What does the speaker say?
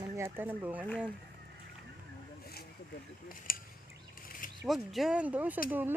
Yata ng bunga niyan. Wag dyan, doon sa dulo.